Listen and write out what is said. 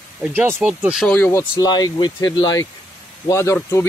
I just want to show you what's lying within like 1 or 2